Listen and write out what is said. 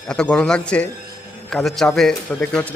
এত গরম লাগছে কাজের চাপে, তো দেখতে পাচ্ছ।